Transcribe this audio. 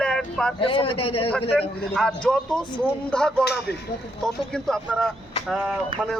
পার্কের সাথে যুক্ত থাকবেন। আর যত সন্ধ্যা গড়াবে তত কিন্তু আপনারা মানে।